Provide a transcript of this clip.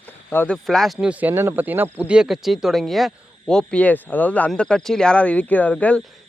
அதாவது flash news என்னென்னு பார்த்தீங்கன்னா, புதிய கட்சியை தொடங்கிய ஓபிஎஸ், அதாவது அந்த கட்சியில் யார் யார் இருக்கிறார்கள்,